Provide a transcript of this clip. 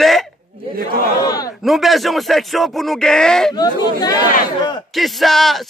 Lekòl. Nou bezwen yon seksyon pou nou genyen? Lopital. Kisa?